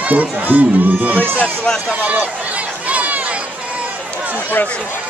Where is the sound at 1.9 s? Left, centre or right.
Right.